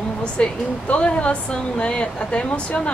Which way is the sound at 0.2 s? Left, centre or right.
Left.